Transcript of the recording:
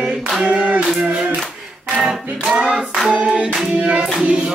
To you. Happy birthday, dear.